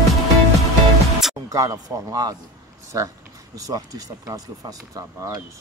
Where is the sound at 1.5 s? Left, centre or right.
Right.